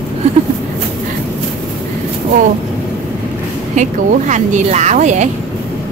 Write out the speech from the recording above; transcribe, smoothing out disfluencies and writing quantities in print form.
Ồ, cái củ hành gì lạ quá vậy?